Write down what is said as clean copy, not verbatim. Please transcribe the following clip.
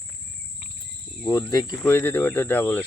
গোদ দেখে কই দিতে পারতো ডাবল।